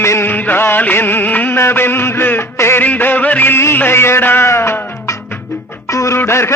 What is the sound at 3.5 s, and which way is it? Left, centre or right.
Music, left.